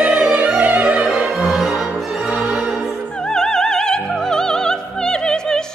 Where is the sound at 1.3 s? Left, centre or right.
Centre.